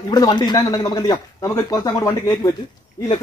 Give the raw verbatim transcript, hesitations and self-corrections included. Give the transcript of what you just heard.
ഇവിടുന്ന് വണ്ടി ഇല്ലാന്നുണ്ടെങ്കിൽ നമുക്ക് എന്ത് ചെയ്യാം, നമുക്ക് കുറച്ച് അങ്ങോട്ട് വണ്ടി കയറ്റി വെച്ച് ഈ ലെഫ്റ്റ്.